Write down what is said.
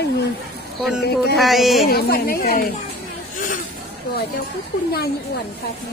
คนภูไทย ตัวเจ้าคือคุณยายอ้วนค่ะ